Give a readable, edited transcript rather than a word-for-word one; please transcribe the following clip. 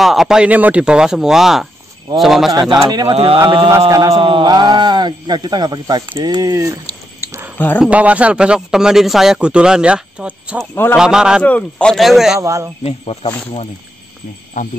Apa ini mau dibawa semua? Oh, sama Mas Ganang. Ini mau diambil sama Mas Ganang semua. Nggak, kita nggak bagi-bagi. Bareng Pak Marcel besok temenin saya gutulan ya. Cocok. Mau lamaran. OTW. Nih buat kamu semua nih. Nih, ambil.